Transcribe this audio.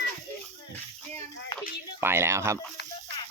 ไปแล้วครับ